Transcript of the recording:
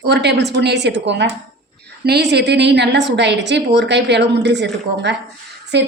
1 table spoon நெய் சேர்த்துக்கோங்க. நெய் சேர்த்து நெய் நல்லா சூடாயிடுச்சு. இப்போ ஒரு கைப்பிடி அளவு முந்திரி சேர்த்துக்கோங்க. சேர்த்து.